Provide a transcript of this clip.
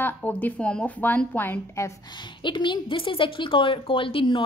Of the form of 1 point F. It means this is actually called the